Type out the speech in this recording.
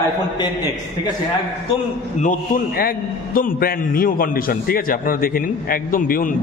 IPhone 10X, ঠিক আছে, একদম নতুন, একদম brand new condition, ঠিক আছে, আপনারা দেখে নিন, একদম।